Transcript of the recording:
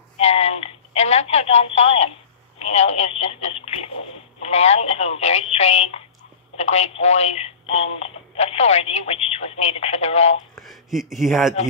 And that's how Don saw him. You know, is just this man who very straight, with a great voice and authority, which was needed for the role. He had.